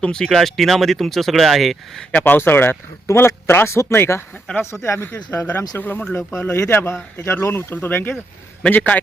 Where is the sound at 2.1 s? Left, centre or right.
Left.